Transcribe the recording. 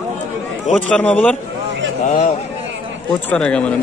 Qo'chqormi bular? Ha. Qo'chqor ekan mana.